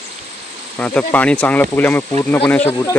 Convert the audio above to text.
पण आता पाणी चांगलं फुगल्यामुळे पूर्णपणे अशा बुडत्या.